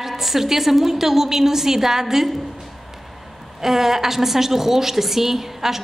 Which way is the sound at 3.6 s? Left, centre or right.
Centre.